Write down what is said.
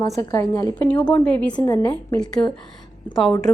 മാസം കഴിഞ്ഞാൽ ഇപ്പോൾ ന്യൂ ബോൺ ബേബീസിന് തന്നെ മിൽക്ക് പൗഡർ.